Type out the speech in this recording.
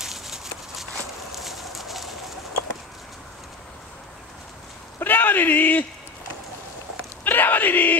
Bravo Didi! Bravo Didi!